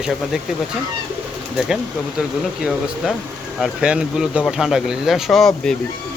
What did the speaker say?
আপনারা দেখতে পাচ্ছেন, দেখেন কবুতরগুলো কী অবস্থা। আর ফ্যানগুলো তো আবার ঠান্ডা গেলে, দেখেন সব বেবি।